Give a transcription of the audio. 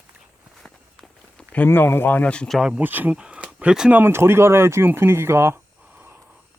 뱀 나오는 거 아니야, 진짜. 뭐 지금 베트남은 저리 가라야, 지금 분위기가.